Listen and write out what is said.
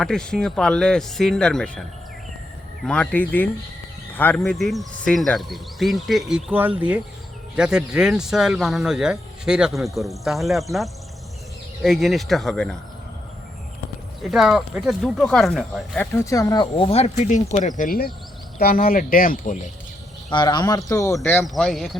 মাটির সঙ্গে পারলে সিন্ডার মেশান, মাটি দিন, ভার্মি দিন, সিন্ডার দিন, তিনটে ইকুয়াল দিয়ে যাতে ড্রেন সয়েল বানানো যায় সেই রকমই করুন, তাহলে আপনার এই জিনিসটা হবে না। এটা এটা দুটো কারণে হয়। একটা হচ্ছে আমরা ওভার ফিডিং করে ফেললে, তা নাহলে ড্যাম্প হলে। আর আমার তো ড্যাম্প হয় এখানে।